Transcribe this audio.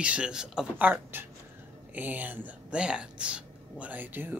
Pieces of art. And that's what I do.